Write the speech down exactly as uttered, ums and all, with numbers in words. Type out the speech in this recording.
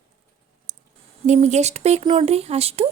ನಿಮ್ಗೆ ಎಷ್ಟು ಬೇಕು ನೋಡಿರಿ ಅಷ್ಟು.